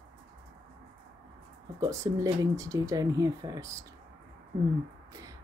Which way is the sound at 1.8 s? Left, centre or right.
Centre.